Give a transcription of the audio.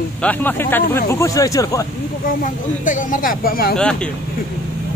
Lah makanya tadi bungkus aja lho. Engko kau mang entek kok martabak mau. Lah iya.